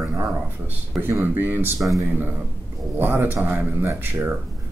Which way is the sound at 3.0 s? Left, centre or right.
Right.